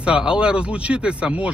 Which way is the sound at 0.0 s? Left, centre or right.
Right.